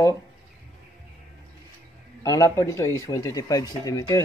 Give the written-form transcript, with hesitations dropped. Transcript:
Ang lapad nito is 135 cm.